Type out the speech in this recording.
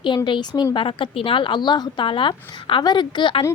என்ற இஸ்மின் பரக்கத்தினால் அல்லாஹு தாலா அவருக்கு அந்த